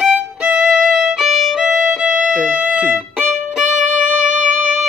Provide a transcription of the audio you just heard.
And 2.